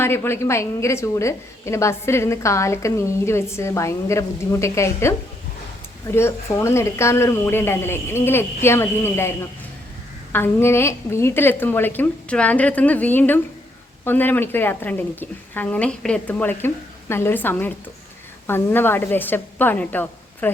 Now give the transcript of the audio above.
മാറിയപ്പോഴേക്കും ഭയങ്കര ചൂട്. പിന്നെ ബസ്സിലിരുന്ന് കാലൊക്കെ നീര് വെച്ച് ഭയങ്കര ബുദ്ധിമുട്ടൊക്കെ ആയിട്ട് ഒരു ഫോണൊന്നും എടുക്കാനുള്ളൊരു മൂടേ ഉണ്ടായിരുന്നില്ല. എങ്ങനെയെങ്കിലും എത്തിയാൽ മതി എന്നുണ്ടായിരുന്നു. അങ്ങനെ വീട്ടിലെത്തുമ്പോഴേക്കും ട്രിവാൻഡ്രത്തുനിന്ന് വീണ്ടും 1.5 മണിക്കൂർ യാത്ര ഉണ്ട് എനിക്ക്. അങ്ങനെ ഇവിടെ എത്തുമ്പോഴേക്കും നല്ലൊരു സമയം എടുത്തു. വന്ന പാട് വിശപ്പാണ് കേട്ടോ.